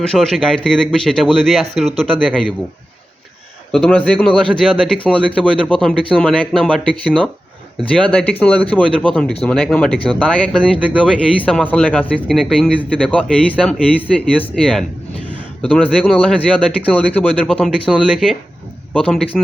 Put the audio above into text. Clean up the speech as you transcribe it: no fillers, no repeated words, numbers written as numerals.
সরাসরি গাইড থেকে দেখবে, সেটা বলে দিয়ে আজকের উত্তরটা দেখাই দেবো। তো তোমরা যে কোনো ক্লাসে যে অধ্যায় টিক চিহ্ন দেখতে বইদের প্রথম টিক চিহ্ন মানে 1 নাম্বার টিক চিহ্ন, যে অধ্যায় টিক চিহ্ন দেখছি বইদের প্রথম টিক চিহ্ন মানে 1 নাম্বার টিক চিহ্ন। তার আগে একটা জিনিস দেখতে হবে, এইচ এম হাসান লেখা আছে স্ক্রিনে একটা ইংরেজিতে দেখো, HMHASAN। তো তোমরা যে কোনো ক্লাসে যে অধ্যায় টিক চিহ্ন দেখছে বইদের প্রথম টিক চিহ্ন লিখে প্রথম টিক চিহ্ন।